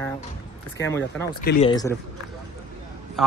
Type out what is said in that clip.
Scam हो जाता है ना, उसके लिए है ये सिर्फ।